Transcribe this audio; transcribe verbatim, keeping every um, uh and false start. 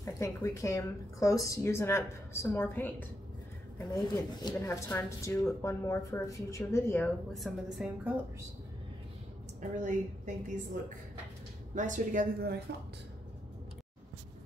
I think we came close to using up some more paint. I may even have time to do one more for a future video with some of the same colors. I really think these look nicer together than I thought.